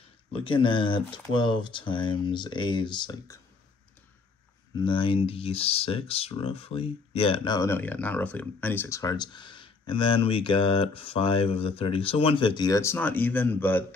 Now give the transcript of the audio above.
Looking at 12 times 8 is like 96 roughly. Yeah, no, yeah, not roughly, 96 cards. And then we got 5 of the 30, so 150. It's not even, but